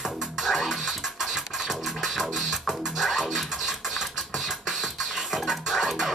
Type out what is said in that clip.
(no speech)